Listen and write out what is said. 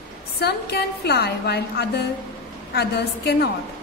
Some can fly while others cannot.